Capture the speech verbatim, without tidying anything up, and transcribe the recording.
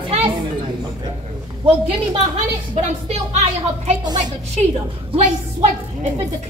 Test. Well, give me my hundred, but I'm still eyeing her paper like a cheetah. Blaze swipe. If it